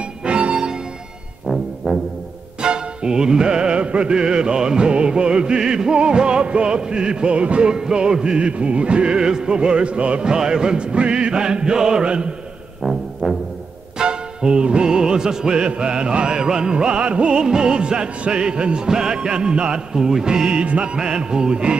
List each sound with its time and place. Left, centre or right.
0.2 s music: right
1.8 s music: centre
2.6 s music: right
10.2 s music: centre
12.8 s music: centre
13.9 s music: right